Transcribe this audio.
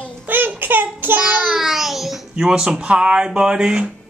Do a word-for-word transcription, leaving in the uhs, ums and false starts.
Pie. You want some pie, buddy?